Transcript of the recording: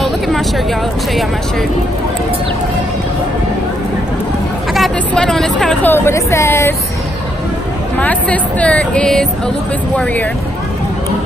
Look at my shirt, y'all. Let me show y'all my shirt. I got this sweater on. It's kind of cold, but it says, my sister is a lupus warrior.